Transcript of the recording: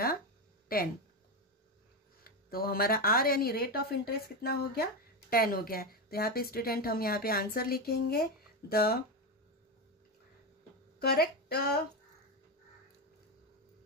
10। तो हमारा आर यानी rate of interest कितना हो गया, 10 हो गया। तो यहाँ पे स्टूडेंट हम यहाँ पे आंसर लिखेंगे, the correct.